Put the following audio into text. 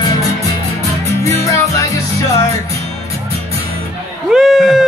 You're out like a shark. Woo!